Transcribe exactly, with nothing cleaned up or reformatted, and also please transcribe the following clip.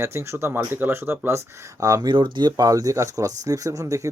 Matching সুতা, multi colour সুতা, plus mirror দিয়ে, পার্ল দিয়ে কাজ করা। স্লিভসের পোর্শন দেখিয়ে।